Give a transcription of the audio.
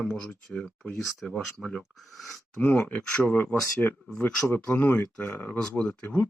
Можуть поїсти ваш мальок. Тому, якщо ви плануєте розводити гупі,